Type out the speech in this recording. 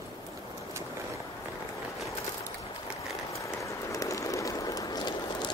(no speech)